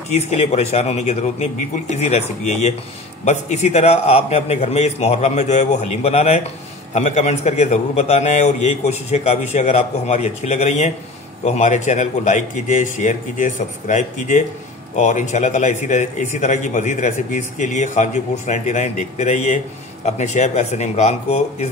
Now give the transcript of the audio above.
चीज़ के लिए परेशान होने की ज़रूरत नहीं, बिल्कुल इजी रेसिपी है ये। बस इसी तरह आपने अपने घर में इस मुहर्रम में जो है वो हलीम बनाना है। हमें कमेंट्स करके ज़रूर बताना है। और यही कोशिश है, काविश है, अगर आपको हमारी अच्छी लग रही है तो हमारे चैनल को लाइक कीजिए, शेयर कीजिए, सब्सक्राइब कीजिए। और इंशाअल्लाह ताला इसी तरह की मज़ीद रेसिपीज़ के लिए खानजी फूड्स 99 देखते रहिए। अपने शेफ़ एहसन इमरान को इस।